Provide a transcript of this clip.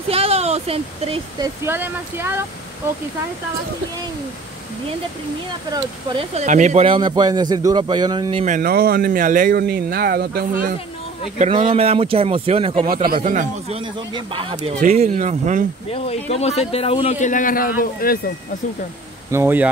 O se entristeció demasiado, o quizás estaba así bien, bien deprimida, pero por eso A mí por eso me pueden decir duro, pero yo no, ni me enojo, ni me alegro, ni nada. No tengo pero no me da muchas emociones como otra persona. Las emociones son bien bajas, viejo. Sí, no. Viejo, ¿y cómo se entera uno que le ha agarrado eso, azúcar? No, ya.